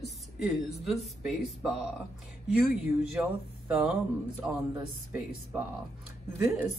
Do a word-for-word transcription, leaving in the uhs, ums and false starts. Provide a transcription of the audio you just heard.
This is the space bar. You use your thumbs on the space bar. This